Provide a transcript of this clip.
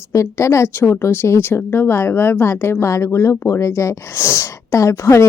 সসপ্যানটা না ছোটো, সেই জন্য বারবার ভাতের মারগুলো পড়ে যায়। তারপরে।